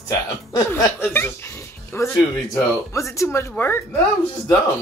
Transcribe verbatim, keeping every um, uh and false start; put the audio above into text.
Time. Just, was it, be told. Was it too much work? No, it was just dumb.